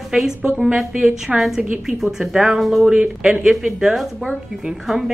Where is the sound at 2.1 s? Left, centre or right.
Centre.